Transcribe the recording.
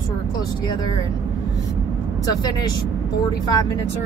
We're close together, and to finish 45 minutes